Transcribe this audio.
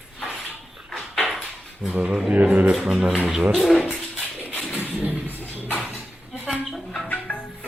Burada da diğer öğretmenlerimiz var. Efendim?